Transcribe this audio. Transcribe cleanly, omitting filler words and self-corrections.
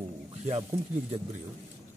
Khia kum kine ki jait briew.